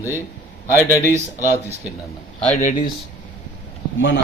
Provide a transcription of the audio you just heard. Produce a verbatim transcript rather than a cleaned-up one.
Hi daddy's, అలా తీసుకెళ్ళాను. Hi daddy's, మన.